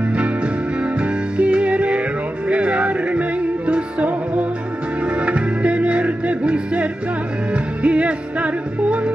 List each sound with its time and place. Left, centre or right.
0.8 s music: right